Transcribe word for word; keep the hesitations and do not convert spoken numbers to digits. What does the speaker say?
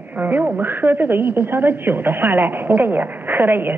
因为我们喝这个玉冰烧的酒的话呢，应该也喝的也。